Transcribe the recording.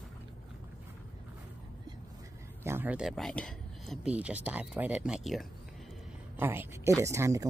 Y'all heard that right. A bee just dived right at my ear. All right, it is time to go.